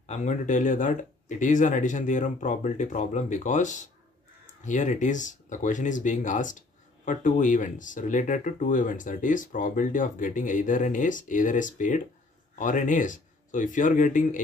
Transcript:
I'm going to tell you that it is an addition theorem probability problem because here it is, the question is being asked for two events related to two events, that is probability of getting either an ace, either a spade or an ace. So if you are getting